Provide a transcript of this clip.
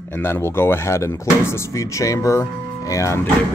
And then we'll go ahead and close this feed chamber, and it